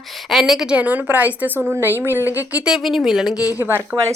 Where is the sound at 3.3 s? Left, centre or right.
Left.